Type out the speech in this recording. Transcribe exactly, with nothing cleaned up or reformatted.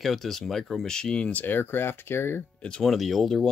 Check out this Micro Machines aircraft carrier. It's one of the older ones.